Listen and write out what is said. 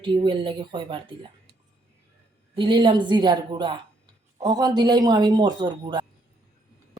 টিউবের লাগে কয়বার দিলাম। দিলাম জিরার গুঁড়া। এখন দিলাইমু আমি মরচর গুঁড়া।